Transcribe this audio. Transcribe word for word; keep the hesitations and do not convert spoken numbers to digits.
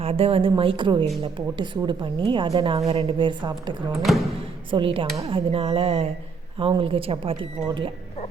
அதை வந்து மைக்ரோவேவில் போட்டு சூடு பண்ணி அதை நாங்கள் ரெண்டு பேர் சாப்பிட்டுக்கிறோன்னு சொல்லிட்டாங்க. அதனால அவங்களுக்கு சப்பாத்தி போடல.